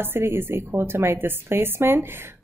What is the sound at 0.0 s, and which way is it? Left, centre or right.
A woman's voice, right.